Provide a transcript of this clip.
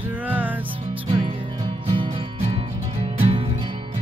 Your eyes for 20 years.